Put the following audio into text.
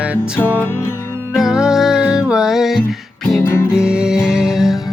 ทน น้อยไว้เพียงคนเดียว